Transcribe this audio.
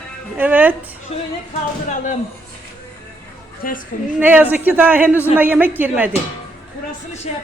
Evet. Şöyle kaldıralım. Ters konuşuyorum. Ne yazık ki daha henüz ona yemek girmedi. Burasını şey.